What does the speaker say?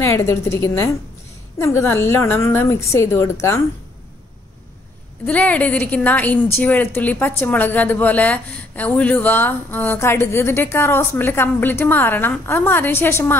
Add ചെയ്തെടുത്തിരിക്കുന്നത്. നമുക്ക് നല്ലോണം ഒന്ന് മിക്സ് ചെയ്ത് കൊടുക്കാം. ഇതിൽ ആഡ് ചെയ്തിരിക്കുന്ന ഇഞ്ചി, വെളുത്തുള്ളി, പച്ചമുളക്, അതുപോലെ ഉലുവ, കടുക്, ഇതിന്റെയൊക്കെ rose smell complete മാറണം. അത് മാറിയതിന് ശേഷം.